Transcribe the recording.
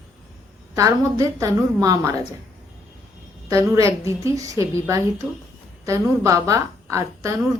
তার মধ্যে তানুর মা মারা যায়। তানুর এক দিদি, সে বিবাহিত। তানুর বাবা আর তানুর